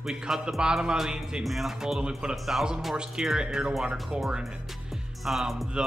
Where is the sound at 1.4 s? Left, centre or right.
Centre.